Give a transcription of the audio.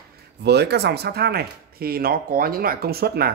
Với các dòng sáp tháp này thì nó có những loại công suất là.